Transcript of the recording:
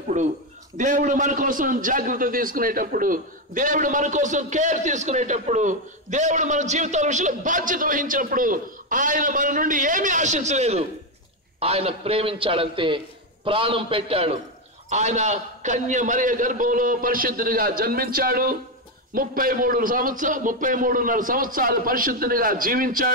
దేవుడు మన కోసం జాగ్రత్త తీసుకునేటప్పుడు, దేవుడు మన కోసం కేర్ తీసుకునేటప్పుడు, దేవుడు మన జీవితాల విషయంలో బాధ్యత వహించినప్పుడు ఆయన మన నుండి ఏమీ ఆశించలేదు. ఆయన ప్రేమించాడంతే, ప్రాణం పెట్టాడు. ఆయన కన్య మరియ గర్భంలో పరిశుద్ధునిగా జన్మించాడు. 33.5 సంవత్సరాలు పరిశుద్ధునిగా జీవించాడు.